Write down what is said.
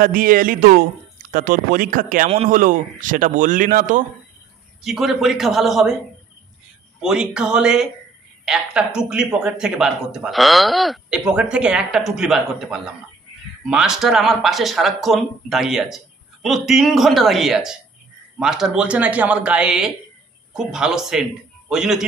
দিয়ে এলি তো, তা তোর পরীক্ষা কেমন হলো সেটা বললি না তো। কি করে পরীক্ষা ভালো হবে? পরীক্ষা হলে একটা টুকলি পকেট থেকে বার করতে পারলাম না। এই পকেট থেকে একটা টুকলি বার করতে পারলাম না। মাস্টার আমার পাশে সারাক্ষণ দাঁড়িয়ে আছে, পুরো 3 ঘন্টা দাঁড়িয়ে আছে। মাস্টার বলছে নাকি আমার গায়ে খুব ভালো সেন্ট, ওই জন্য।